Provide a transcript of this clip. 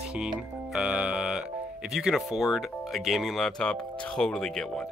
If you can afford a gaming laptop, totally get one.